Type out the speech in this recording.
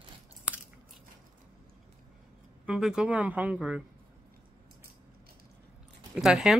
It'll be good when I'm hungry. That ham.